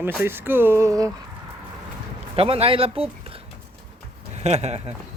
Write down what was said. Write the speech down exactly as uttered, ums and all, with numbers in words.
Kami sa school. Come on, Ayla Poop.